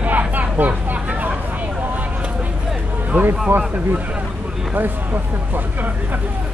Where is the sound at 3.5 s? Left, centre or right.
Right.